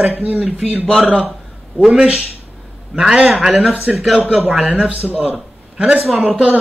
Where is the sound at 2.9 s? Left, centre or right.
Centre.